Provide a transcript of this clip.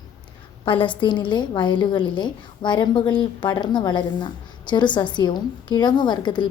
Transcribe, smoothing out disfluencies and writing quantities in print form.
പലസ്തീനിലെ വയലുകളിലെ വരമ്പുകളിൽ പടർന്നു വളരുന്ന ചെറുസസ്യവും കിഴങ്ങുവർഗത്തിൽ.